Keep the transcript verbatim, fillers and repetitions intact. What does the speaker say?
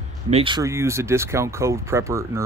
Make sure you use the discount code PREPPER.